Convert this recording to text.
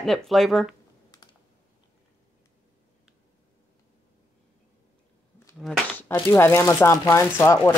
Catnip flavor. Which I do have Amazon Prime, so I order.